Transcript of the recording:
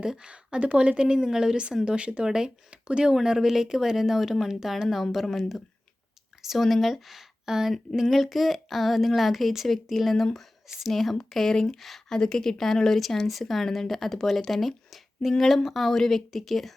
അതുപോലെ തന്നെ നിങ്ങളൊരു സന്തോഷത്തോടെ പുതിയ ഉണർവിലേക്ക് വരുന്ന ഒരു മന്താണ് November month. So നിങ്ങൾക്ക് നിങ്ങൾ ആഗ്രഹിച്ച വ്യക്തിയിൽ നിന്നും സ്നേഹം, കെയറിങ് അതൊക്കെ കിട്ടാനുള്ളൊരു ചാൻസ് കാണുന്നുണ്ട്. അതുപോലെ തന്നെ നിങ്ങളും ആ ഒരു വ്യക്തിക്ക്.